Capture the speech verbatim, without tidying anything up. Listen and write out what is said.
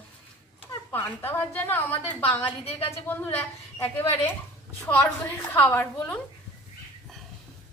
আর পান্তা ভাত যেন আমাদের বাঙালিদের কাছে বন্ধুরা একেবারে স্বর্গের খাবার বলুন।